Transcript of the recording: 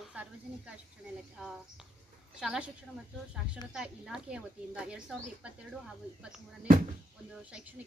ಸಾರ್ವಜನಿಕ ಶಿಕ್ಷಣ ಇಲಾಖೆ, ಶಾಲಾ ಶಿಕ್ಷಣ ಮತ್ತು ಸಾಕ್ಷರತಾ ಇಲಾಖೆಯ ವತಿಯಿಂದ 2022 ಹಾಗೂ 23ನೇ ಒಂದು ಶೈಕ್ಷಣಿಕ.